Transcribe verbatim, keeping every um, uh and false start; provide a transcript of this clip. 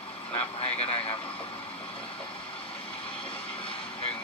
นับให้ก็ได้ครับ หนึ่ง